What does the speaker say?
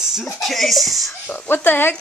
Suitcase. What the heck?